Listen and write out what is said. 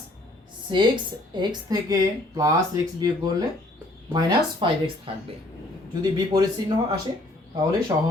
6x থেকে plus x বিয়োগ করলে -5x থাকবে। যদি বিপরীত চিহ্ন আসে তাহলে সহ।